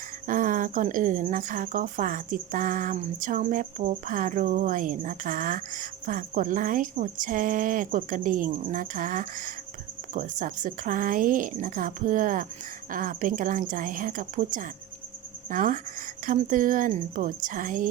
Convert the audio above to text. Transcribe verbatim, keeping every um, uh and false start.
ก่อนอื่นนะคะก็ฝากติดตามช่องแม่โป๊พารวยนะคะ ฝากกดไลค์กดแชร์ กดกระดิ่งนะคะ กด subscribe นะคะเพื่ออเป็นกำลังใจให้กับผู้จัด เนาะคำเตือนโปรดใช้